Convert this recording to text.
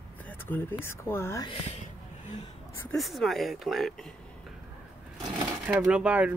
That's going to be squash. So this is my eggplant. I have no